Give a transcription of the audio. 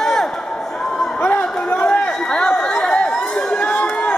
Allez, Antonio, allez. Allez, Anthony, allez.